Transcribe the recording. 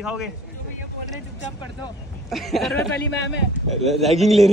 दिखाओगे? जो भैया बोल रहे हैं चुपचाप कर दो, जरूरत वाली मैम है। रैगिंग ले।